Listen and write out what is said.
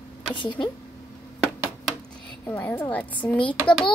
Excuse me. Anyways, let's meet the boy.